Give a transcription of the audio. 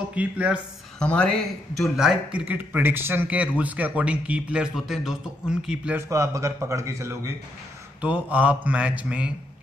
की प्लेयर्स हमारे जो live cricket prediction के रूल्स के अकॉर्डिंग की प्लेयर्स होते हैं दोस्तों, उन की प्लेयर्स को आप अगर पकड़ के चलोगे तो आप मैच में